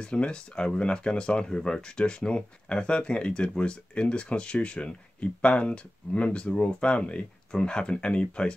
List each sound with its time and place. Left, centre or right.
0.0 s speech: centre